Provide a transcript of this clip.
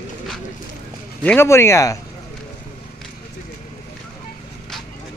எங்கே போகிறீங்க?